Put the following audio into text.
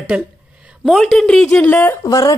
Molten ரீஜனில் வர.